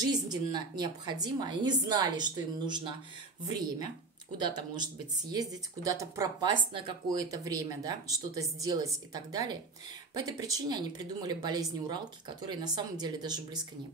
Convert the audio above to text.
Жизненно необходимо. Они знали, что им нужно время, куда-то, может быть, съездить, куда-то пропасть на какое-то время, да, что-то сделать и так далее. По этой причине они придумали болезни Уралки, которые на самом деле даже близко не